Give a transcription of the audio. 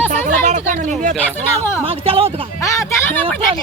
మాకు తెలియదుగా. తెలవనప్పుడు.